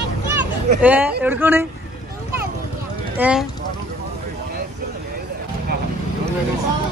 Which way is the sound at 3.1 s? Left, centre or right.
Centre.